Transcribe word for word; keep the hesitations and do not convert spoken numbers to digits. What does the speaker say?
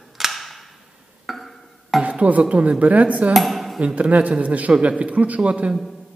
Ніхто за то не береться, в інтернеті не знайшов, як відкручувати.